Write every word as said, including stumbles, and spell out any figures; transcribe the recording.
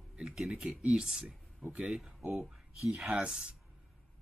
Él tiene que irse, ¿ok? O he has.